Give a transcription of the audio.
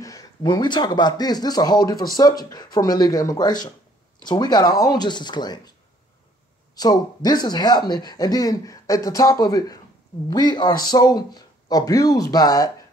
When we talk about this, this is a whole different subject from illegal immigration. So we got our own justice claims. So this is happening. And then at the top of it, we are so abused by it.